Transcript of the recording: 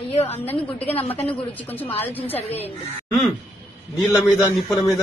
అయ్యో, అందరినీ గుడ్డిగా నమ్మకండి గురుజీ, కొంచెం ఆలోచించి అడిగేయండి. నీళ్ల మీద నిప్పుల మీద.